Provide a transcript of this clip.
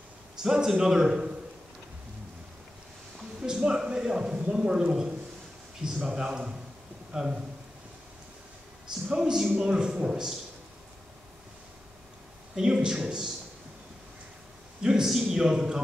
So that's another, there's one, maybe I'll give one more little piece about that one. Suppose you own a forest and you have a choice. You're the CEO of the company.